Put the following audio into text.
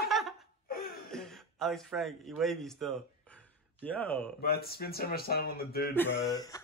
Alex Frank, he wavy still. Yo. But I spent so much time on the dude, bro.